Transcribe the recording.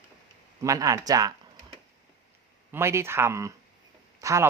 มันอาจจะ ไม่ได้ทำ ถ้าเรา